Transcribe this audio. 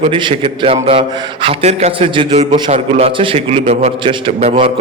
করি, সেক্ষেত্রে আমরা হাতের কাছে যে জৈব সারগুলো আছে সেগুলো ব্যবহার।